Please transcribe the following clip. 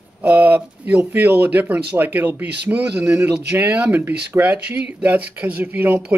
You'll feel a difference, like it'll be smooth and then it'll jam and be scratchy. That's because if you don't put